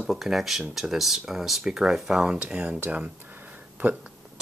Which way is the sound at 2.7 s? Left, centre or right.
Right.